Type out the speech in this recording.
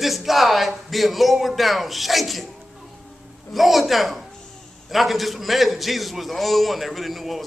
This guy being lowered down, shaking, lowered down. And I can just imagine Jesus was the only one that really knew what was